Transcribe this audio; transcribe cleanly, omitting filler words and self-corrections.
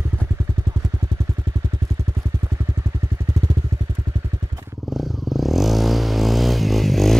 (no speech)